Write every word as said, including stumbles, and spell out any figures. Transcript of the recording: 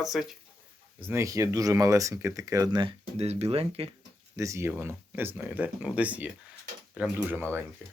З них є дуже малесеньке таке одне, десь біленьке, десь є воно. Не знаю де, ну десь є. Прям дуже маленьке.